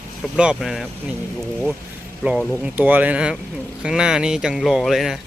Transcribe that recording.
รอบๆนะครับ นี่โอ้โหหล่อลงตัวเลยนะครับข้างหน้านี่จังหล่อเลยนะ